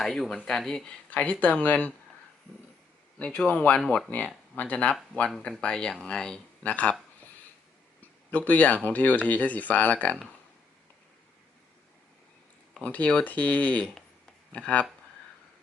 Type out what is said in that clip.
อยู่เหมือนกันที่ใครที่เติมเงิน ในช่วงวันหมดเนี่ย มันจะนับวันกันไปอย่างไงนะครับ ยกตัวอย่างของ TOT ใช้สีฟ้าละกัน ของ TOT นะครับ